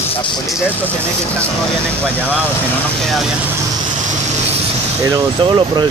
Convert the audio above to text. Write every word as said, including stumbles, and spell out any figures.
Para pulir esto tiene que estar uno bien enguayabado, si no, no queda bien. Pero todos los profesionales.